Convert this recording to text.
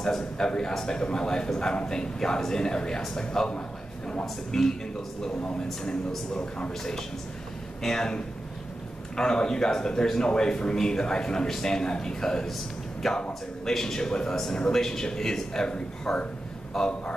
Every aspect of my life, because I don't think God is in every aspect of my life and wants to be in those little moments and in those little conversations. And I don't know about you guys, but there's no way for me that I can understand that, because God wants a relationship with us, and a relationship is every part of our